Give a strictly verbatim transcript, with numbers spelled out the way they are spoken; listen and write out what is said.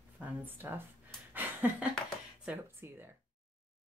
Fun stuff. So I hope to see you there.